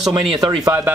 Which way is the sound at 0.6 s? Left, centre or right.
Right.